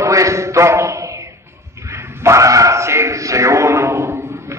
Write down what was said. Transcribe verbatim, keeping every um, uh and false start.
Es dos para hacerse uno.